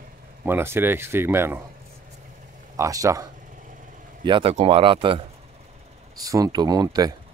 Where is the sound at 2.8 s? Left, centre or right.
Centre.